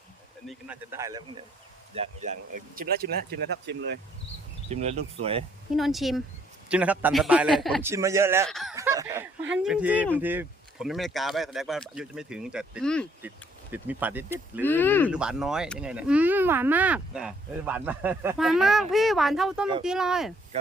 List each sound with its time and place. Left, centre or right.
0.4 s speech: centre
2.7 s speech: right
4.7 s speech: right
5.7 s speech: centre
7.8 s speech: centre
8.4 s speech: centre
8.7 s speech: centre
13.2 s speech: centre
14.6 s speech: centre
15.1 s speech: centre